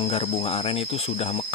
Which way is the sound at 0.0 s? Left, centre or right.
Left.